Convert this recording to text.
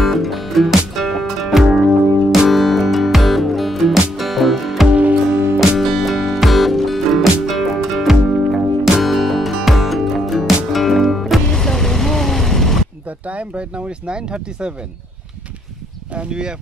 The time right now is 9:37 and we have